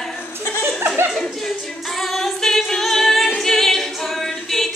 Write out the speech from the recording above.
As they burned, it hurt.